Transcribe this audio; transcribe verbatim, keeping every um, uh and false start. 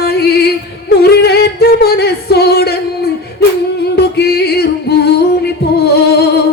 മുറിവേറ്റ മനസ്സോടെന്ന് വിണ്ടു കീറും ഭൂമി പോ.